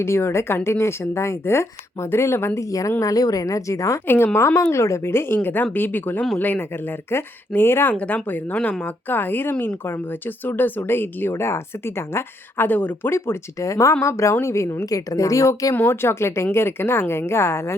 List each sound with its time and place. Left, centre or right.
0.0 s speech: left
2.6 s a woman's voice: left
4.0 s speech: left
7.9 s speech: centre
13.1 s a woman's voice: left
15.7 s speech: left